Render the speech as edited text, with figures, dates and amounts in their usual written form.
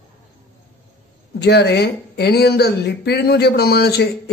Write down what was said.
જ્યારે એની અંદર લિપિડનું જે પ્રમાણ છે.